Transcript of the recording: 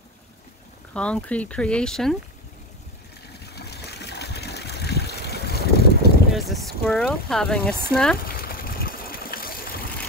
Concrete creation. There's a squirrel having a snack.